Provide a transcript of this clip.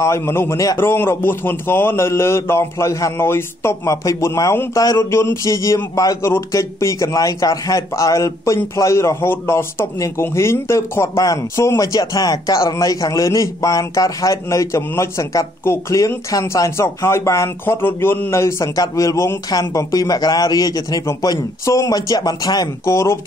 ឲ្យមនុស្សម្នាក់រងរបួសធ្ងន់ធ្ងរនៅលើដងផ្លូវហាណូយស្តុប24ម៉ោងតែរថយន្តព្យាយាមបើករត់គេចពីកន្លែងកើតហេតុផ្អើលពេញផ្លូវរហូតដល់ស្តុបនាងគង្ហ៊ីងទើបឃាត់បាន។ សូមបញ្ជាក់ថាករណីខាងលើនេះបានកើតហេតុនៅចំណុចសង្កាត់គោកឃ្លៀងខណ្ឌសែនសុខហើយបានឃាត់រថយន្តនៅសង្កាត់វាលវង់ខណ្ឌ7មករារាជធានីភ្នំពេញ។ សូមបញ្ជាក់បន្ថែមគោរព។